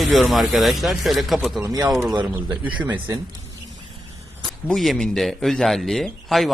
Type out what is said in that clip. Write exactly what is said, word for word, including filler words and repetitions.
Söylüyorum arkadaşlar. Şöyle kapatalım, yavrularımız da üşümesin. Bu yemin de özelliği hayvan.